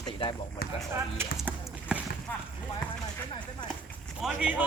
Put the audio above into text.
ติได้บอกมันก็โอ้ย โอ้ยพี่